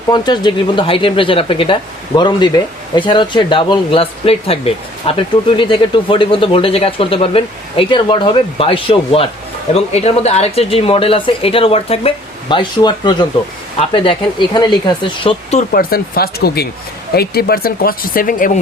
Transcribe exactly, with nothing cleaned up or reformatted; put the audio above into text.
পঞ্চাশ ডিগ্রি পর্যন্ত high temperature আপনাকে এটা গরম দিবে। এছাড়া হচ্ছে double glass plate থাকবে। আপনি টু টোয়েন্টি থেকে টু ফোর্টি পর্যন্ত ভোল্টেজে কাজ করতে পারবেন। এইটার ওয়াট হবে বাইশশো ওয়াট এবং এটার মধ্যে আরেকটা যে মডেল আছে, এটার ওয়াট থাকবে বাইশশো ওয়াট পর্যন্ত। আপনি দেখেন, এখানে লেখা আছে সত্তর percent fast cooking, eighty percent cost saving এবং।